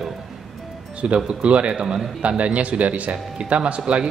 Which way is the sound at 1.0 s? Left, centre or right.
Right.